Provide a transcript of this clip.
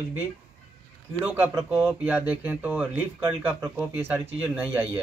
कुछ भी कीड़ों का प्रकोप या देखें तो लीफ कर्ल का प्रकोप, ये सारी चीज़ें नहीं आई है।